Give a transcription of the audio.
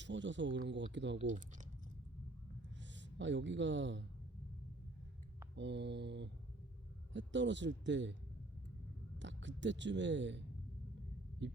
추워져서 그런 것 같기도 하고, 아, 여기가 해 떨어질 때 딱 그때쯤에.